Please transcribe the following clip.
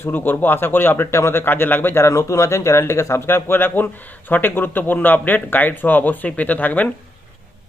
শুরু করব। আশা করি আপডেটটা আমাদের কাজে লাগবে। যারা নতুন আছেন, চ্যানেলটিকে সাবস্ক্রাইব করে রাখুন। সঠিক গুরুত্বপূর্ণ আপডেট গাইড সহ অবশ্যই পেতে থাকবেন।